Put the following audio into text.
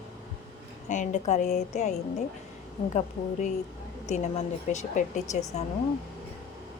And curry అయితే అయింది. ఇంకా పూరి తినమని చెప్పేసి పెట్టించేసాను.